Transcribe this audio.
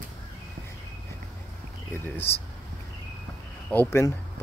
It is open,